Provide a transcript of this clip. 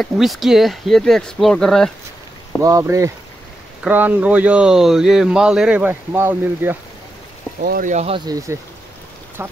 एक विस्की है, ये तो एक्सप्लोर कर रहा है। बाप रे, क्राउन रॉयल, ये माल ले रहे भाई, माल मिल गया। और यहाँ से इसे।